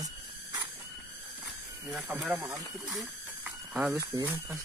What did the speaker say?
Dina kamera mah halus gitu. Halus nih pas.